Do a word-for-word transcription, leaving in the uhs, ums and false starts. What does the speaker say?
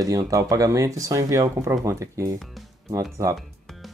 Adiantar o pagamento e só enviar o comprovante aqui no WhatsApp.